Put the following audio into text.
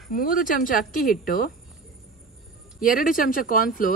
3 ಚಮಚ ಅಕ್ಕಿ ಹಿಟ್ಟು, 2 ಚಮಚ ಕಾರ್ನ್ಫ್ಲೋರ್.